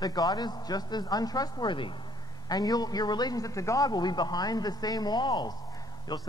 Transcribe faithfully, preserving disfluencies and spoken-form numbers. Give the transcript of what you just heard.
That God is just as untrustworthy. And you'll, your relationship to God will be behind the same walls. You'll